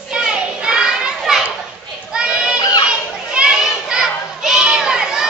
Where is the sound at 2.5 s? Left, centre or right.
Left.